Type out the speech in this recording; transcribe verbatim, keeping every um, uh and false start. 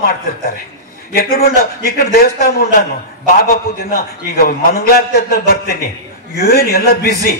ಮಾಡ್ತಿರ್ತಾರೆ. ಎಕ್ಕಡ ಉಂಡ ಈ ಕಡೆ ದೇವಸ್ಥಾನ ಉಂಡಾನು ಬಾಬಾ ಪೂಜೆನ ಈಗ ಮಂಗಳಾರತಿ ಹತ್ರ ಬರ್ತೀನಿ, ಏನ್ ಎಲ್ಲ ಬ್ಯುಸಿ.